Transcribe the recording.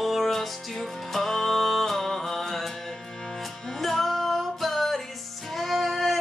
Us to part. Nobody said.